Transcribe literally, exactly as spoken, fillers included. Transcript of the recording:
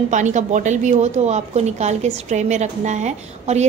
पानी का बॉटल भी हो तो आपको निकाल के स्ट्रे में रखना है। और ये।